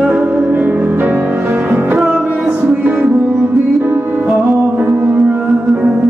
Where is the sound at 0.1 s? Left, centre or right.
Right.